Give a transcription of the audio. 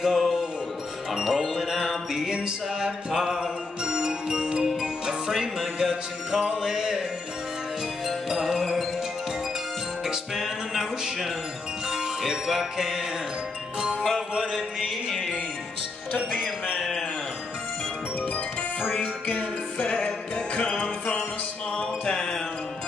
Gold. I'm rolling out the inside part. I frame my guts and call it art. Expand the notion, if I can, of what it means to be a man. Freak and fag, I come from a small town.